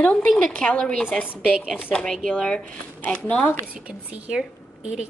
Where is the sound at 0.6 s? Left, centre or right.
Left.